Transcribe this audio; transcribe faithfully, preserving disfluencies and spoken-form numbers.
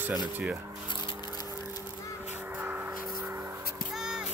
Send it to you.